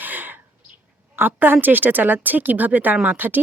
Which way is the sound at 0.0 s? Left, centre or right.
Right.